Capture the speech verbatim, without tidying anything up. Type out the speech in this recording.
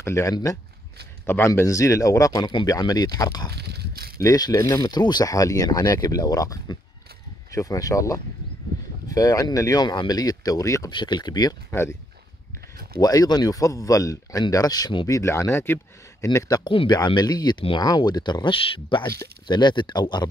اللي عندنا. طبعا بنزيل الأوراق ونقوم بعملية حرقها. ليش؟ لأنها متروسة حاليا عناكب الأوراق. شوف ما شاء الله. فعندنا اليوم عملية توريق بشكل كبير هذه. وأيضا يفضل عند رش مبيد العناكب أنك تقوم بعملية معاودة الرش بعد ثلاثة أو أربعة.